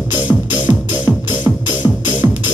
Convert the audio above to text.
(no speech)